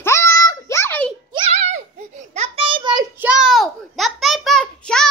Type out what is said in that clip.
Hello! Yeah! The Paper Show! The Paper Show!